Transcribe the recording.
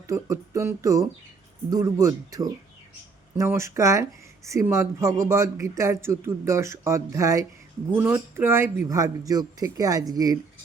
অত্যন্ত দুর্বোধ্য। নমস্কার। শ্রীমদ্ ভগবদ্ গীতার চতুর্দশ অধ্যায় গুণত্রয় বিভাগযোগ থেকে আজকের।